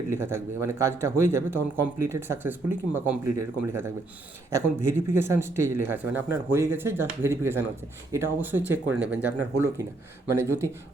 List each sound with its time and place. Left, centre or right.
0.1 s speech: centre